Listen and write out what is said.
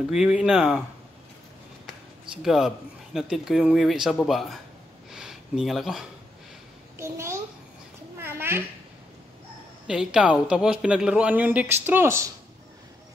Nagwiwi na. Si Gab, hinatid ko yung wiwi sa baba. Hiningal ako. Pinay, si Mama. Eh, ikaw, tapos pinaglaruan yung dextrose.